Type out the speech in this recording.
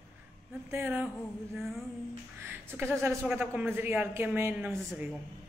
मैं तेरा हो जाऊं। सो कैसा सर, स्वागत है आपका नजर यार के मैं नमस्ते सभी को।